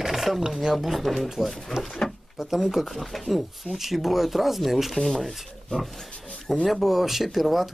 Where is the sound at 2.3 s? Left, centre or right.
Centre.